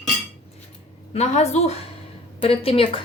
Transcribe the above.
На газу, перед тим як